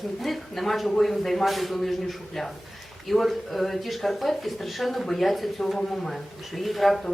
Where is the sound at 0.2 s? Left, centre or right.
Centre.